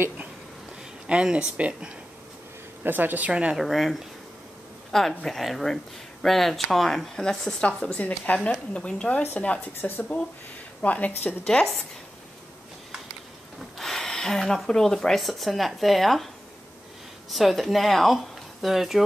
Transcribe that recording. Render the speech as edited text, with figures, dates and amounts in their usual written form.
And this bit, because I just ran out of room. Ran out of time. And that's the stuff that was in the cabinet in the window, so now it's accessible right next to the desk. And I put all the bracelets and that there, so that now the jewelry.